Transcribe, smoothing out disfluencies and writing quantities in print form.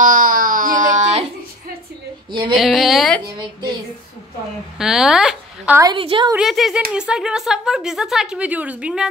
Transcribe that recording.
Yemekteyiz. Yemekteyiz. Evet. Yemekteyiz. Ha? Ayrıca Huriye teyzenin Instagram hesabı var. Biz de takip ediyoruz. Bilmeyen